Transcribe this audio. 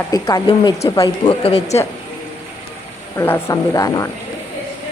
കല്ലും വെച്ച് പൈപ്പും ഒക്കെ വെച്ച് ഉള്ള സംവിധാനമാണ്.